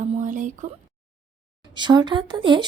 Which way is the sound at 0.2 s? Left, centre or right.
Right.